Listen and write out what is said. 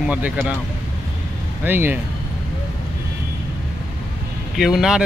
मत एकरा हैंगे केहू ना।